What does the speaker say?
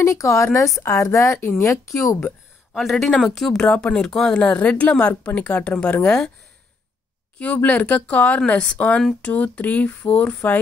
Many corners are there in a cube? Already நம்ம cube draw பண்ணியிருக்கோம். அதில் ரெட்டில் மார்க் பண்ணி காட்டுறேன் பாருங்கள். க்யூப்பில் இருக்க கார்னர்ஸ் 1 2 3 4 5.